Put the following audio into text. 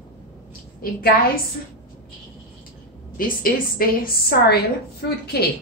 Hey guys, this is the sorrel fruit cake.